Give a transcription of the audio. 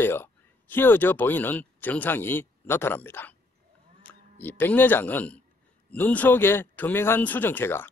되어 휘어져 보이는 증상이 나타납니다. 이 백내장은 눈 속의 투명한 수정체가